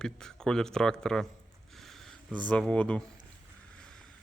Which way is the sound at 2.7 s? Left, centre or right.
Centre.